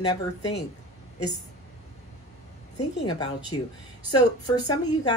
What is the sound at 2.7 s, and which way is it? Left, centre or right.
A woman's voice, centre.